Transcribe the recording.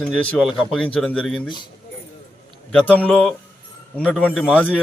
చేసి వాళ్ళకి అప్పగించడం జరిగింది. గతంలో ఉన్నటువంటి మాజీ